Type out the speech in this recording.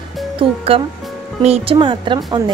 തൂക്കം മീറ്റ് മാത്രം 1.